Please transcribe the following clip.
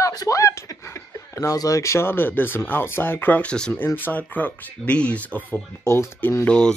Crocs, what? And I was like, Charlotte, there's some outside Crocs, there's some inside Crocs. These are for both indoors.